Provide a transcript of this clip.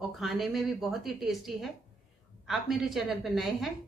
और खाने में भी बहुत ही टेस्टी है। आप मेरे चैनल पर नए हैं।